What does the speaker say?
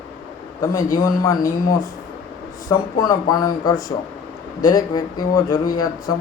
તમે જીવનમાં નિયમો સંપૂર્ણ પાલન કરશો. દરેક વ્યક્તિઓ જરૂરિયાત.